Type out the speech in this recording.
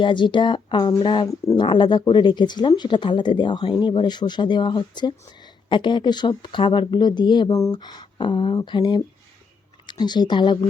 পেঁয়াজিটা আমরা আলাদা করে রেখেছিলাম, সেটা থালাতে দেওয়া হয়নি। এবারে শসা দেওয়া হচ্ছে। একে একে সব খাবারগুলো দিয়ে এবং ওখানে সেই থালাগুলো।